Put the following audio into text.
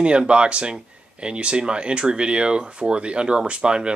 The unboxing, and you've seen my entry video for the Under Armour Spinevenom